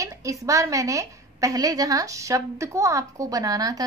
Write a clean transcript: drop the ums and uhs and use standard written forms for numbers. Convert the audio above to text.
इस बार मैंने पहले जहां शब्द को आपको बनाना था।